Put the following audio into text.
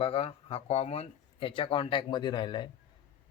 बघा, हा कॉमन याच्या कॉन्टॅक्टमध्ये राहिला आहे.